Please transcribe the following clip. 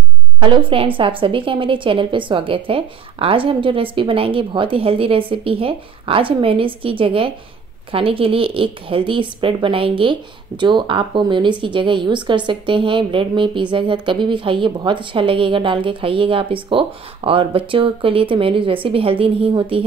Hello friends, आप सभी का मेरे चैनल पे स्वागत है। आज हम जो रेसिपी बनाएंगे बहुत ही हेल्दी रेसिपी है। आज हम मेयोनीज़ की जगह खाने के लिए एक हेल्दी स्प्रेड बनाएंगे जो आप मेयोनीज़ की जगह यूज़ कर सकते हैं। ब्रेड में, पिज़्ज़ा के साथ कभी भी खाइए, बहुत अच्छा लगेगा, डाल के खाइएगा आप इसको। और बच्चों के लिए तो मेयोनीज़ वैसे भी हेल्दी नहीं होती है।